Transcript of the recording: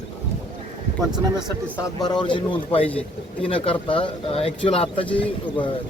पंचनाम्यासाठी 7/12वर जी नोंद पाहिजे ती न करता ॲक्च्युअल आत्ता जी